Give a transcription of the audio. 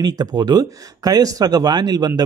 பயணித்த போது கயஸ் ரக வேனில் வந்த